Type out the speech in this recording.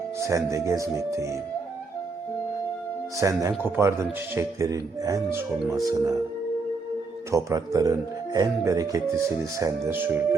Sende gezmekteyim. Senden kopardım çiçeklerin en solmasını. Toprakların en bereketlisini sende sürdüm.